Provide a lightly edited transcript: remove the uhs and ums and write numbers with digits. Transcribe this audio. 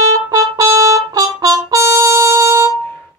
(no speech)